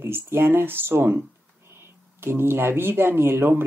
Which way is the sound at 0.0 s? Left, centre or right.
Right.